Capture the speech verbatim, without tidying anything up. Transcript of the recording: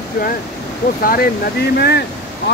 जो है वो सारे नदी में।